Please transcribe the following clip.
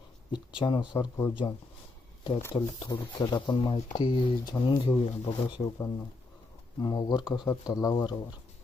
इच्छानुसार भोजन. त्यातील थोडक्यात आपण माहिती जाणून घेऊया. बघा सेवकांनो, मोगरकसा तलावावर.